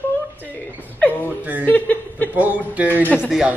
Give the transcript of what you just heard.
Bald dude. The bald dude. The bald dude is the